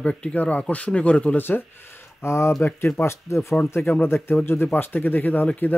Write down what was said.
ব্যাগটিকে আরও আকর্ষণীয় করে তুলেছে। ব্যাগটির পাশ ফ্রন্ট থেকে আমরা দেখতে পাচ্ছি, যদি পাশ থেকে দেখি তাহলে কি।